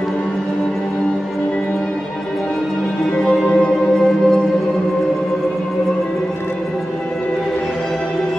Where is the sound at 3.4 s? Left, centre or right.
Centre.